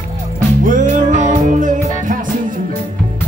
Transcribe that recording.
We're only passing through.